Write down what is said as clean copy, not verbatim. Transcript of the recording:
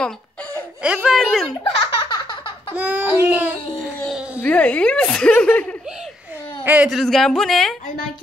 Efendim. Rüya, iyi misin? Evet Rüzgar, bu ne?